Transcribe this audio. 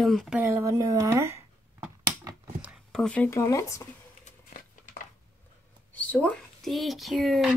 Lumpen eller vad det nu är. På flygplanet. Så, det gick ju.